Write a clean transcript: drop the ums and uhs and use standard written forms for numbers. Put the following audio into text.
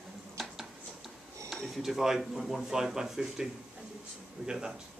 If you divide 0.15 by 50, we get that.